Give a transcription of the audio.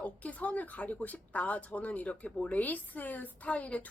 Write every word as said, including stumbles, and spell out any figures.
어깨 선을 가리고 싶다. 저는 이렇게 뭐 레이스 스타일의.